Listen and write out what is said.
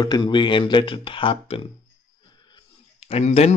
Way and let it happen. And then